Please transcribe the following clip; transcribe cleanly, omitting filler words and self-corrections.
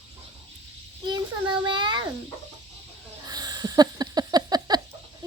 กิน snowman.